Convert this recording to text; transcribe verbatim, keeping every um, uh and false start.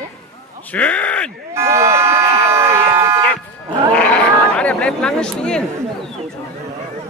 Schön! Ah, der bleibt lange stehen.